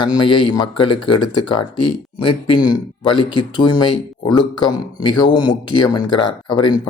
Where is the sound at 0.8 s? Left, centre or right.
Centre.